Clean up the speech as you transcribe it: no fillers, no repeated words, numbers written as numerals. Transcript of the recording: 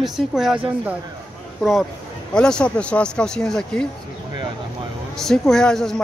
R$ 5 a unidade. Pronto. Olha só, pessoal, as calcinhas aqui. R$ 5 as maiores. R$ 5 as